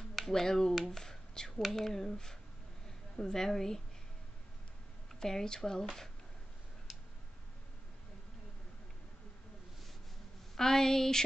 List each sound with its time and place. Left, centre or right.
0.3 s speech: centre
0.9 s a sound: centre
1.6 s speech: centre
5.2 s speech: centre
10.5 s speech: centre